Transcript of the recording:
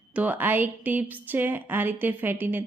તો આ એક ટિપ્સ છે, આ રીતે ફેટીને.